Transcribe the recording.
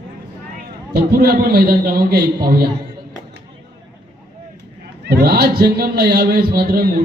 तत्पूर्वी आपण मैदान क्रमांक 1 पाहूया. राज जंगमला यावेळेस मात्र.